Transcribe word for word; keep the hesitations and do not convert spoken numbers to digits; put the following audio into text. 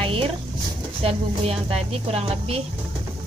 Air dan bumbu yang tadi kurang lebih.